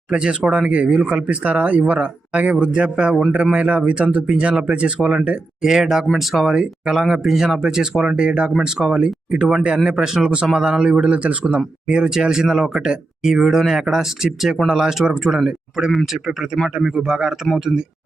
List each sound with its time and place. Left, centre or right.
0.1 s speech: centre
5.6 s speech: centre
16.8 s speech: centre